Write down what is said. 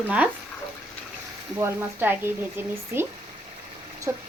মাছ, বোয়াল মাছটা আগেই ভেজে নিচ্ছি। ছোট্ট।